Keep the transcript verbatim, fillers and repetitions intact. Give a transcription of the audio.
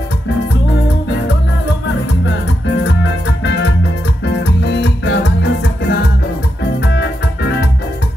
Subiendo la loma arriba, mi caballo se ha quedado.